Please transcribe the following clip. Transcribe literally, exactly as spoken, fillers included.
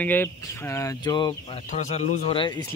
जो थोड़ा सा लूज हो रहा है इसलिए।